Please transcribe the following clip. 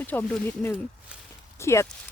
ชมดูนิดนึง เขียด